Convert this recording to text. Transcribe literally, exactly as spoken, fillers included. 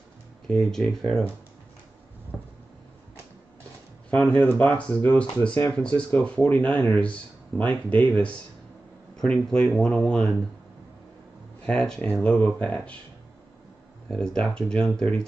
K J Farrow. Final hit of the boxes goes to the San Francisco forty-niners, Mike Davis. Printing plate one oh one. Patch and logo patch. That is Doctor Jung thirty-two.